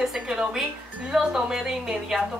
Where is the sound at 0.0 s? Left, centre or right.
Centre.